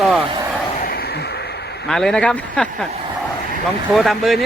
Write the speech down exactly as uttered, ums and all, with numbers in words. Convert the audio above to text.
ก็ มาเลยนะครับ ลองโทรตามเบอร์นี้.